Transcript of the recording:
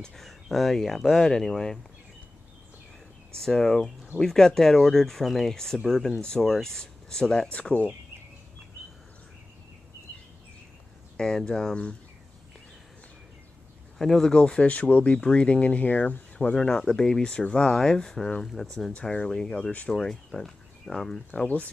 Yeah, but anyway. So we've got that ordered from a suburban source, so that's cool. And I know the goldfish will be breeding in here. Whether or not the babies survive, that's an entirely other story. But we'll see.